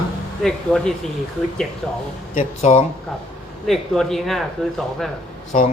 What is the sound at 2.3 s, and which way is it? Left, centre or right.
Speech, left.